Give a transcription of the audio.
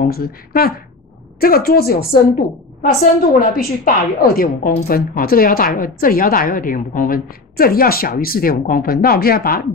公司。那这个桌子有深度，那深度呢必须大于2.5公分啊，这个要大于2，这里要大于2.5公分，这里要小于4.5公分。那我们现在把它。